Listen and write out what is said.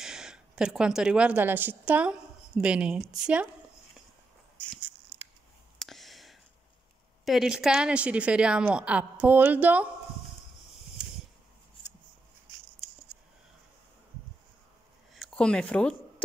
Per quanto riguarda la città, Venezia. Per il cane ci riferiamo a Poldo. Come frutto.